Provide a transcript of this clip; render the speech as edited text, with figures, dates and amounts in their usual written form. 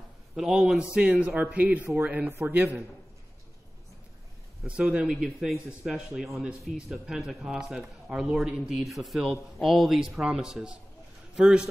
That all one's sins are paid for and forgiven. And so then we give thanks especially on this feast of Pentecost that our Lord indeed fulfilled all these promises. First,